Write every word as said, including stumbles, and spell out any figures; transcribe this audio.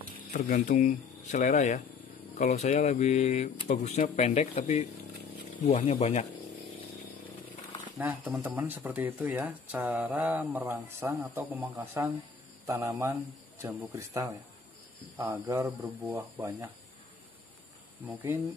Tergantung selera ya. Kalau saya lebih bagusnya pendek tapi buahnya banyak. Nah teman-teman, seperti itu ya cara merangsang atau pemangkasan tanaman jambu kristal ya, agar berbuah banyak. Mungkin.